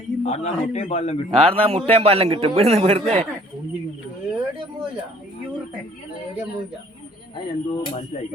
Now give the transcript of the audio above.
ആടുന്നാ മുട്ടയും പാലെല്ലാം കിട്ടും. ആടുന്നാ മുട്ടയും പാലെല്ലാം കിട്ടും. ഇവിടുന്ന് വെറുതെ. അതിനെന്തോ മനസ്സിലായി.